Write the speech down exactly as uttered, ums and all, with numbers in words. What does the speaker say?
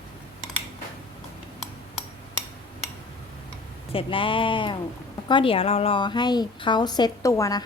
เสร็จแล้ว ก็เดี๋ยวเรารอให้เขาเซ็ตตัวนะคะ